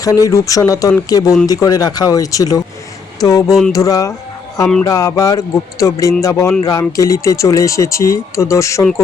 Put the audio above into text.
এখানে রূপ সনাতনকে বন্দি করে রাখা হয়েছিল। তো বন্ধুরা, আমরা আবার গুপ্ত বৃন্দাবন রামকেলিতে চলে এসেছি। তো দর্শন।